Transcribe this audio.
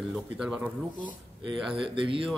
El Hospital Barros Luco, debido